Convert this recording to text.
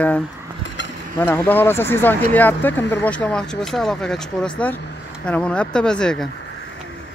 Mana xudo xolasa sezon kelyapti. Kimdir boshlamoqchi bo'lsa aloqaga chiqaverasizlar. Mana buni aptabaza ekan.